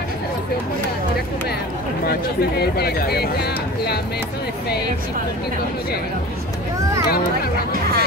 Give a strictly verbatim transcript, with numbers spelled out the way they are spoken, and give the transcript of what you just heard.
Reservación para ir a comer. Entonces es, es la, la mesa de seis y poquitos no llegan.